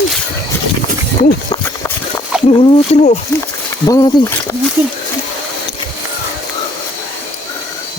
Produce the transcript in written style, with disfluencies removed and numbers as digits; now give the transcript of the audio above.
Oh. Bro, holy water, bro. Bangan natin.